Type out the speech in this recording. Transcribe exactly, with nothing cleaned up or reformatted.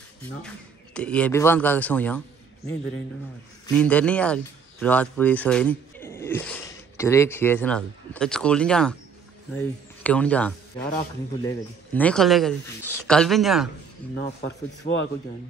ना। तो ये भी बंद करके सो जाऊँ। नींदर नहीं आ रही। नींदर नहीं आ रही, रात पूरी सोए नहीं। चलो एक शेर सुना दो। तो स्कूल नहीं जाना? नहीं। क्यों नहीं जाना? यार अख नहीं खुलेगा जी। नहीं खुलेगा जी। कल भी नहीं जाना? ना, परसों सुबह को जाना।